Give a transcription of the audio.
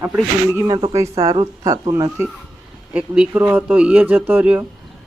આપણી જિંદગીમાં તો કંઈ સારું જ થતું નથી. એક દીકરો હતો એ જતો રહ્યો.